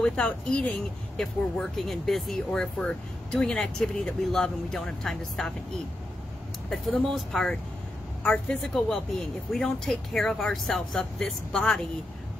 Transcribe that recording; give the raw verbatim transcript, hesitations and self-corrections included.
Without eating if we're working and busy, or if we're doing an activity that we love and we don't have time to stop and eat. But for the most part, our physical well-being, if we don't take care of ourselves, of this body,